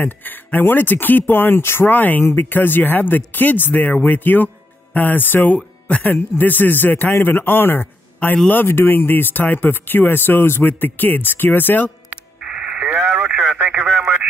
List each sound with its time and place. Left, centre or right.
0.0 s speech: left
12.4 s radio: centre